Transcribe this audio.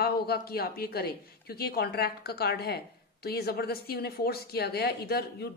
होगा कि आप ये करें, क्योंकि ये कॉन्ट्रैक्ट का कार्ड है, तो ये जबरदस्ती उन्हें फोर्स किया गया, इधर you.